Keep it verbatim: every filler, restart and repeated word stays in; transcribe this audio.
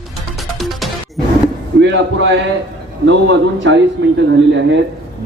वेळ अपुरा आहे, नऊ वाजून चाळीस मिनिटं झालेली आहेत.